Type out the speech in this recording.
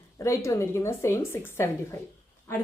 Rate വന്നിരിക്കുന്നത് same 675.